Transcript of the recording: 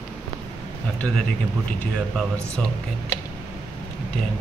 After that you can put it to your power socket. Turn.